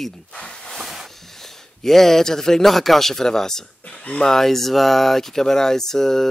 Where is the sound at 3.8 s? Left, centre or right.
Left.